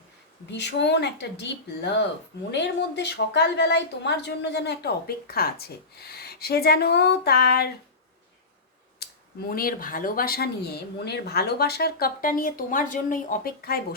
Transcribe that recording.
ভীষণ একটা ডিপ লাভ মনের মধ্যে সকালবেলায় তোমার জন্য যেন একটা অপেক্ষা আছে। সে যেন তার মনের ভালোবাসা নিয়ে, মনের ভালোবাসার কাপটা নিয়ে তোমার জন্যই অপেক্ষায় বসে।